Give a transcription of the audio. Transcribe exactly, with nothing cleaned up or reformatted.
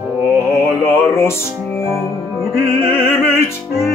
Talar och skog, ge mig.